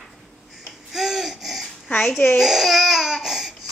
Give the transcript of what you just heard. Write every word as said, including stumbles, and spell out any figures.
Hi, Jake.